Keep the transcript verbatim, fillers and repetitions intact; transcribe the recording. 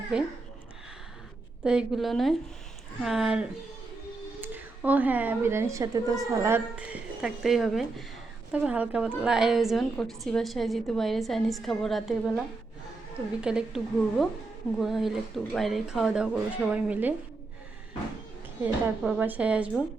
তো এইগুলো নয়। আর ও হ্যাঁ, বিরিয়ানির সাথে তো সালাদ থাকতেই হবে। তবে হালকা পাতলা আয়োজন করছি বাসায়, যেহেতু বাইরে চাইনিজ খাবো রাতের বেলা, তো বিকালে একটু ঘুরবো, ঘোরা হইলে একটু বাইরে খাওয়া দাওয়া করবো সবাই মিলে, খেয়ে তারপর বাসায় আসবো।